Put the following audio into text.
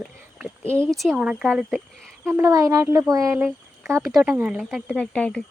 പ്രത്യേകിച്ച് ഈ ഓണക്കാലത്ത് നമ്മൾ വയനാട്ടിൽ പോയാൽ കാപ്പിത്തോട്ടം കാണില്ലേ, തട്ട് തട്ടായിട്ട്.